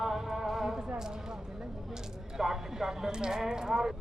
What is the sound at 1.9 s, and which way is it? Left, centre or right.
Speech, centre.